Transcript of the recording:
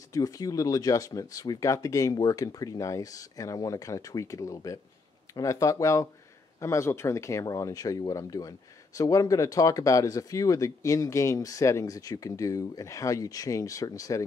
Do a few little adjustments. We've got the game working pretty nice, and I want to kind of tweak it a little bit. And I thought, well, I might as well turn the camera on and show you what I'm doing. So what I'm going to talk about is a few of the in-game settings that you can do and how you change certain settings.